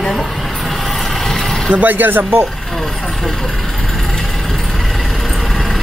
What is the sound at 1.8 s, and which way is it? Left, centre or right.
Speech, right.